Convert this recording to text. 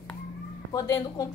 Podendo